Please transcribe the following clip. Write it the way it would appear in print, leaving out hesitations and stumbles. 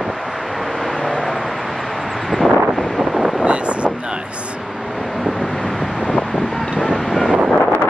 This is nice.